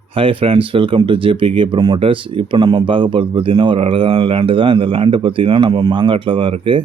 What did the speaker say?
Hi friends, welcome to JPK promoters. இப்போ நம்ம பார்க்க போகிறது பார்த்திங்கன்னா ஒரு அழகான லேண்டு தான். இந்த லேண்டு பார்த்திங்கன்னா நம்ம மாங்காட்டில் தான் இருக்குது.